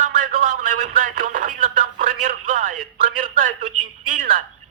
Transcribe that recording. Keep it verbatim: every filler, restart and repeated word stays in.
Самое главное, вы знаете, он сильно там промерзает, промерзает очень сильно.